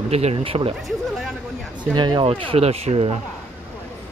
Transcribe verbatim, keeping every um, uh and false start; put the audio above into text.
们这些人吃不了。今天要吃的是。